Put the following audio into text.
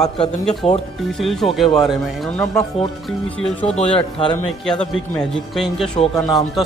बात करते हैं इनके fourth TV serial show के बारे में। इन्होंने अपना fourth TV serial show 2018 में किया था बिग मैजिक पे। इनके शो का नाम था।